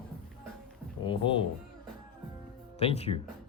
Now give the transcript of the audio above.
오호. Thank you.